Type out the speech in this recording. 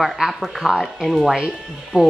Our apricot and white